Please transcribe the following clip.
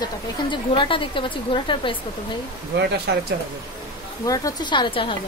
টাকা। এখানে যে ঘোড়াটা দেখতে পাচ্ছি, ঘোড়াটার প্রাইস কত ভাই? ঘোড়াটা 4500। ঘোড়াটা হচ্ছে 4500।